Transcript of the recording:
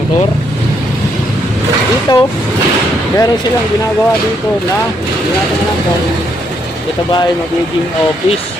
Motor. Dito, meron silang ginagawa dito na hindi natin alam kung ito ba ay magiging office.